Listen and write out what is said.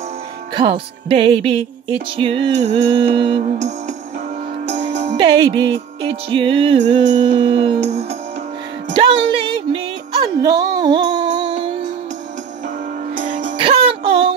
'Cause baby, it's you. Baby, it's you. Don't leave me alone. Come on.